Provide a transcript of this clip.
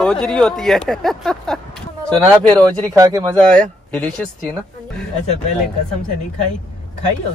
ओजरी होती है। सुना फिर ओजरी खा के मजा आया, डिलीशियस थी ना? अच्छा पहले कसम से नहीं खाई, खाई हो?